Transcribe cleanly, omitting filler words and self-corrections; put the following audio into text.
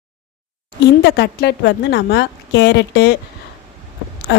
இந்த கட்லெட் வந்து நம்ம கேரட்டு,